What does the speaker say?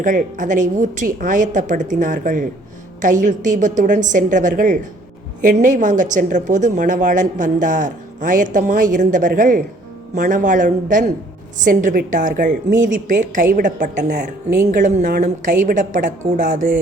அதனை ஊற்றி ஆயத்தப்படுத்தினார்கள். கையில் தீபத்துடன் சென்றவர்கள் எண்ணெய் வாங்கச் சென்றபோது மணவாளன் வந்தார். ஆயத்தமாய் இருந்தவர்கள் மணவாளனுடன் சென்று விட்டார்கள். மீதி பேர் கைவிடப்பட்டனர். நீங்களும் நானும் கைவிடப்படக்கூடாது.